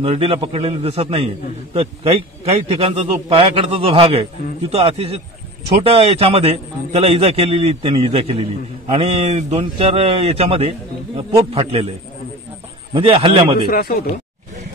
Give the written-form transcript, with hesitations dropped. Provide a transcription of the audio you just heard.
नरडीला पकडलेली दिसत नाहीये, तर काही काही ठिकाणचा जो पायाकडचा जो भाग आहे तिथं अतिशय छोट्या याच्यामध्ये त्याला इजा केलेली, त्यांनी इजा केलेली आणि दोन चार याच्यामध्ये पोट फाटलेलं आहे, म्हणजे हल्ल्यामध्ये. दुसरं असं होतं.